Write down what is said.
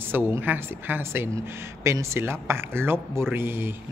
สูง 55 เซนเป็นศิลปะลพบุรี